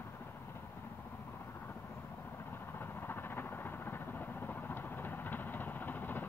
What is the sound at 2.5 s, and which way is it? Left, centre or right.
Vehicle, left.